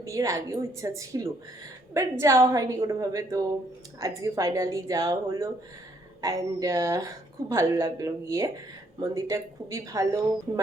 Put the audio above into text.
বিয়ের আগেও ইচ্ছা ছিল, বাট যাওয়া হয়নি কোনোভাবে। তো আজকে ফাইনালি যাওয়া হলো অ্যান্ড খুব ভালো লাগলো গিয়ে। মন্দিরটা খুবই ভালো।